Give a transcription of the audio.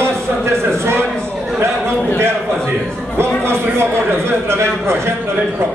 Nossos antecessores, né, não puderam fazer. Vamos construir o Bom Jesus através de projeto, através de